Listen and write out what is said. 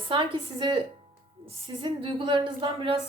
Sanki sizin duygularınızdan biraz